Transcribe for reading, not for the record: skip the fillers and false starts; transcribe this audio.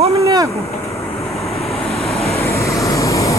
Come, nego.